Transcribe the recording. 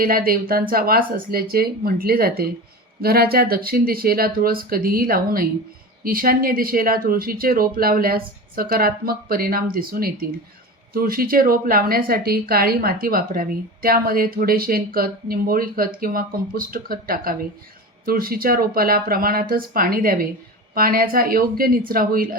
देवतांचा वास असल्याचे म्हटले जाते. घराच्या दक्षिण दिशेला तुळस कधीही लावू नये. ईशान्य दिशेला तुळशीचे रोप लावल्यास सकारात्मक परिणाम दिसून येतील. तुळशीचे रोप लावण्यासाठी काळी माती वापरावी. त्यामध्ये थोडे शेणखत, निंबोळी खत किंवा कंपोस्ट खत टाकावे. तुळशीच्या रोपाला प्रमाणातच पाणी द्यावे. पाण्याचा योग्य निचरा होईल.